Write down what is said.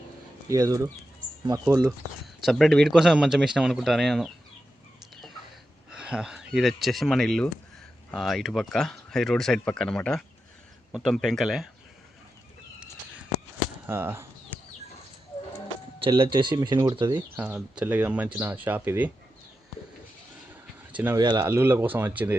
ఇక చూడు మా కోళ్ళు సపరేట్ వీటి కోసం మంచం వేసినాం అనుకుంటాను నేను. ఇది వచ్చేసి మన ఇల్లు, ఇటు పక్క, ఈ రోడ్ సైడ్ పక్క అనమాట. మొత్తం పెంకలే. చెల్లి వచ్చేసి మిషన్ కుడుతుంది. చెల్లెకి సంబంధించిన షాప్ ఇది. చిన్న ఉయ్యాల అల్లుళ్ళ కోసం వచ్చింది.